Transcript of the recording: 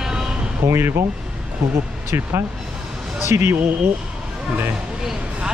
010-9978-7255. 네.